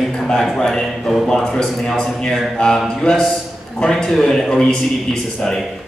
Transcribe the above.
Come back right in, but we want to throw something else in here. The U.S., according to an OECD PISA study,